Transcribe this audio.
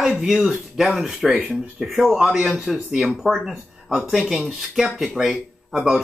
I've used demonstrations to show audiences the importance of thinking skeptically about